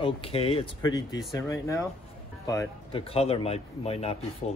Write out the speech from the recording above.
Okay, it's pretty decent right now, but the color might not be full.